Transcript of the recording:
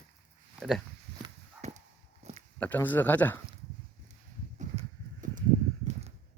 그래. 앞장서서 가자.